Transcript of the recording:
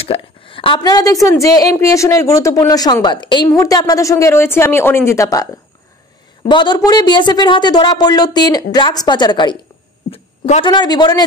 আপনারা দেখছেন জেএম ক্রিয়েশনের গুরুত্বপূর্ণ সংবাদ। এই মুহূর্তে আপনাদের সঙ্গে রয়েছে আমি অনিন্দিতা পাল। বদরপুরে বিএসএফ এর হাতে ধরা পড়ল 3 ড্রাগস পাচারকারী। ঘটনার বিবরণে।